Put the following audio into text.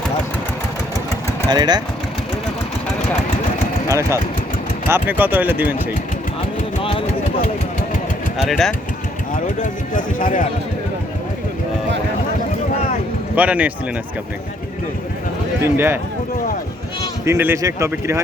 আর এটা 7.5। আপনি কত হলে দিবেন সেই? আর এটা? আর ওইটা দিতে আছে 8.5। কয়টা নিয়ে এসেছিলেন আজকে আপনি? তিনটে। তিনটে লেসে একটা বিক্রি হয়।